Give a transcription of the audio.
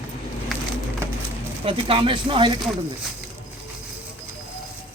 ప్రతి కాంబినేషన్ హైలైట్గా ఉంటుంది.